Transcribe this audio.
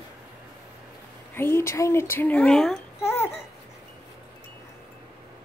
Are you trying to turn around?